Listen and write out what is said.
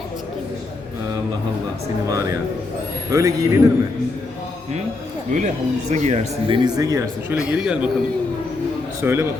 Allah Allah, seni var ya. Böyle giyinilir mi? Hı? Böyle havuzda giyersin, denizde giyersin. Şöyle geri gel bakalım. Söyle bakalım.